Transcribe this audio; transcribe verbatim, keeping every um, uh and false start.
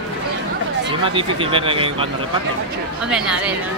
Sí, es más difícil ver que cuando reparten. Hombre, no, a ver, no.